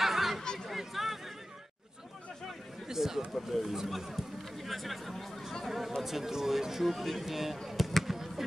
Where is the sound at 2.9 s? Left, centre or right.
Centre.